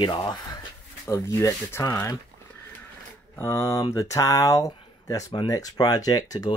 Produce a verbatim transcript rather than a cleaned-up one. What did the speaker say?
Off of you at the time. Um, the tile, that's my next project to go.